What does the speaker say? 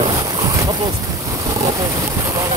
Couples.